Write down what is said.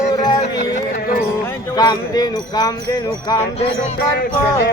पुरवितो. Kamdhenu Kamdhenu Kamdhenu Kalp.